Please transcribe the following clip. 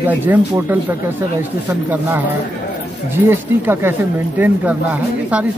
या GeM portal पर कैसे रजिस्ट्रेशन करना है, जीएसटी का कैसे मेंटेन करना है, ये सारी।